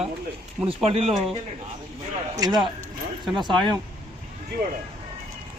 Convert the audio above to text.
మున్సిపాలిటీలో ఏదో చిన్న సాయం.